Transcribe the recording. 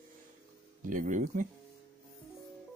Do you agree with me?